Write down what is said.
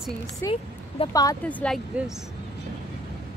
See, the path is like this.